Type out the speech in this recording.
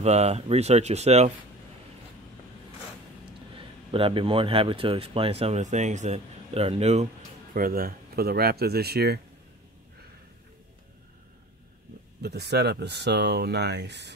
Research yourself, but I'd be more than happy to explain some of the things that are new for the Wraptor this year. But the setup is so nice.